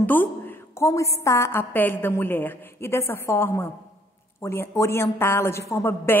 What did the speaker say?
Como está a pele da mulher e dessa forma orientá-la de forma bem.